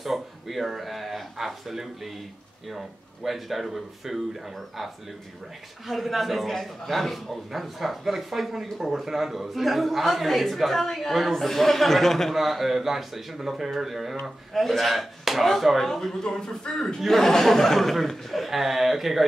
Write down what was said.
So we are absolutely, you know, wedged out of it with food, and we're absolutely wrecked. How did the Nando's go? Nando's, oh, Nando's class. We got like €500 worth of Nando's. No, It was absolutely thanks for telling us. Went over to Blanche, so you should have been up here earlier, you know. But no, sorry. We were going for food. You were going for food. Okay, guys.